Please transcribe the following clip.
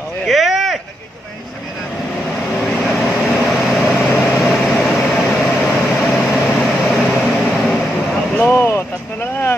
Yeah! Tatlo, tatlo na lang.